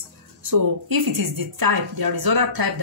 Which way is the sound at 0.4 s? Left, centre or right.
Right.